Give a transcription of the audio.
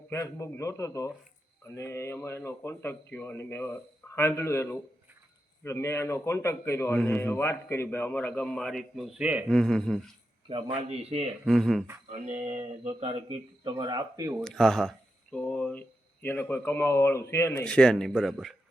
Facebook જોતો હતો અને એમાં એનો કોન્ટેક્ટ થયો અને મેં સાંભળ્યું એનું, એટલે મેં એનો કોન્ટેક્ટ કર્યો અને વાત કરી, ભાઈ, અમારા ગામમાં આ રીતનું છે હમ હમ હમ કે આ માજી છે હમ હમ અને જો તારે કીટ તમારે આપવી હોય હા હા તો એને કોઈ કમાવાવાળું છે નહીં. છે નહીં, બરાબર.